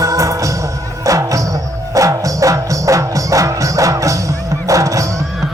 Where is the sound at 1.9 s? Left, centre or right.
Right.